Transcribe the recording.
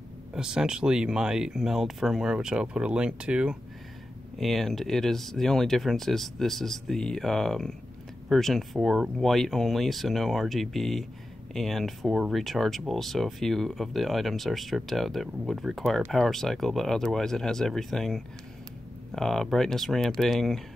Essentially my Meld firmware, which I'll put a link to, and it is, the only difference is this is the version for white only, so no RGB, and for rechargeable, so a few of the items are stripped out that would require a power cycle, but otherwise it has everything. Brightness ramping,